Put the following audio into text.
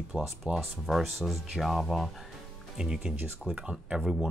versus Java, and you can just click on every one.